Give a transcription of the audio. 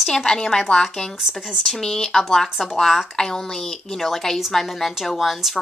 Stamp any of my black inks because to me, a black's a black. I only, you know, like I use my Memento ones for